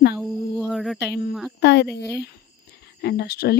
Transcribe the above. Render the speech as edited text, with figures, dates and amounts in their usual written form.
ನಾವು ಹೊರಡೋ ಟೈಮ್ ಆಗ್ತಾ ಇದೆ. ಆ್ಯಂಡ್ ಅಷ್ಟರಲ್ಲಿ.